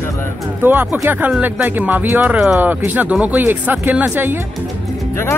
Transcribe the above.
तो आपको क्या ख्याल लगता है कि मावी और कृष्णा दोनों को ही एक साथ खेलना चाहिए? जगह।